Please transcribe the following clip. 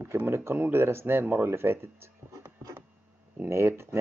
يمكن من القانون اللي درسناه المرة اللي فاتت إن هي بتتناسب.